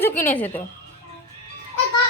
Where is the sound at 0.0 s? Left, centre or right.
Centre.